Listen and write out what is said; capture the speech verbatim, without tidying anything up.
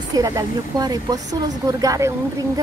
Sera dal mio cuore può solo sgorgare un ringraziamento.